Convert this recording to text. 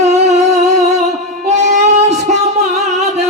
ও সমাজ।